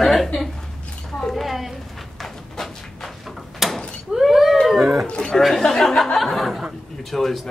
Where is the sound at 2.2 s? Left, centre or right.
Centre.